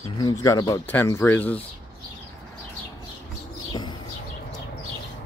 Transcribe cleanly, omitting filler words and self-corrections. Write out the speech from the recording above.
It's got about 10 phrases.